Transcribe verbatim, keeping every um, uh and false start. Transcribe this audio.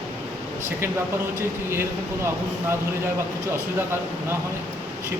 Second ব্যাপার হচ্ছে কি, এরকম কোনো আগুন না ধরে যায় বা কিছু অসুবিধা কার- না হয় সে।